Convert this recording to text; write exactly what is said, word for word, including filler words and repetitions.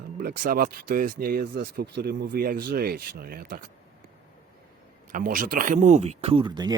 Black Sabbath to jest, nie jest zespół, który mówi, jak żyć, no nie, tak. A może trochę mówi, kurde, nie.